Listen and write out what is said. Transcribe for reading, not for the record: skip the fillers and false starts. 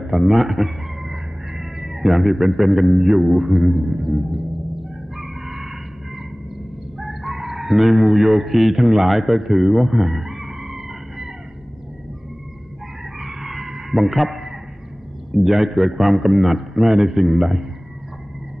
ตนะ อย่างที่เป็นกันอยู่ ในหมู่โยคีทั้งหลายก็ถือว่า บังคับ อย่าให้เกิดความกำหนัดแม้ในสิ่งใด